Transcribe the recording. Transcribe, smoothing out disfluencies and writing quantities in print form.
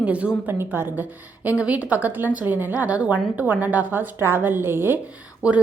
நீங்கள் ஜூம் பண்ணி பாருங்கள். எங்கள் வீட்டு பக்கத்துலன்னு சொல்லியிருந்தேன்ல, அதாவது 1 to 1.5 hours ட்ராவல்லையே ஒரு.